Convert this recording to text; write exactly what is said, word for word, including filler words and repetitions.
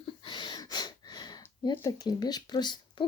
Я такий більш